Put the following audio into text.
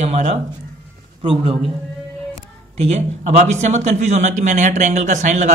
हमारा प्रूव्ड हो गया, ठीक है। अब आप इससे मत कंफ्यूज होना कि मैंने यहाँ ट्रायंगल का साइन लगा।